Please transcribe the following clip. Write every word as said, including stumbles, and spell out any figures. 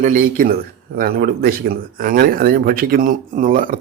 ലയിക്കുന്നത്, അതാണ് ഇവിടെ ഉദ്ദേശിക്കുന്നത്. അങ്ങനെ അതിനെ ഭക്ഷിക്കുന്നു എന്നുള്ള.